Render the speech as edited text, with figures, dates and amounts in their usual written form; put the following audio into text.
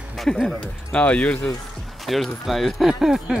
No, yours is nice.